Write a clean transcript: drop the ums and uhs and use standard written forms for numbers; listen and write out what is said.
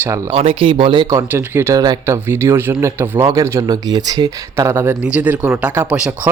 অনেকেই বলে কন্টেন্ট ক্রিয়েটাররা একটা ভিডিওর জন্য, একটা ভ্লগের জন্য গিয়েছে, তারা তাদের নিজেদের কোনো টাকা পয়সা।